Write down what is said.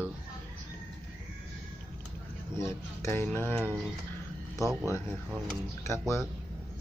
Giờ cây nó tốt rồi thì thôi mình cắt bớt.